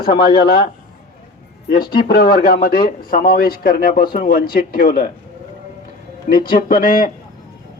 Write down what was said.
समाजाला ST प्रवर्गामध्ये समावेश करण्यापासून वंचित ठेवलं. निश्चितपणे.